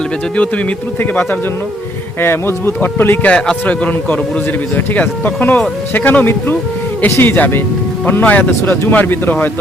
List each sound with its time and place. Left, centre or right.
2.2 s speech: left
3.2 s a man's voice: centre